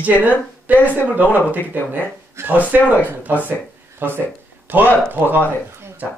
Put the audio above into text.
이제는 뺄셈을 너무나 못했기 때문에 덧셈으로 하겠습니다. 덧셈. 덧셈. 더 하세요. 자,